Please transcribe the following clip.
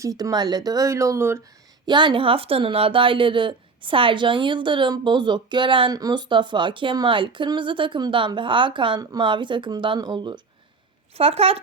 İhtimalle de öyle olur. Yani haftanın adayları Sercan Yıldırım, Bozok Gören, Mustafa Kemal kırmızı takımdan ve Hakan mavi takımdan olur. Fakat